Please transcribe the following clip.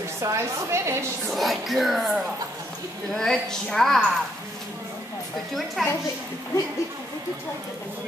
Exercise finished. Good girl. Good job. Go do a touch.